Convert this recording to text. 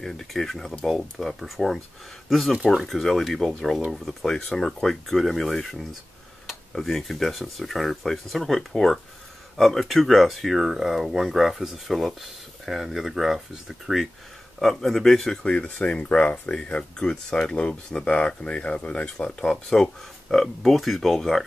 Indication how the bulb performs. This is important because LED bulbs are all over the place. Some are quite good emulations of the incandescents they're trying to replace, and some are quite poor. I have two graphs here. One graph is the Philips, and the other graph is the Cree. And they're basically the same graph. They have good side lobes in the back, and they have a nice flat top. So both these bulbs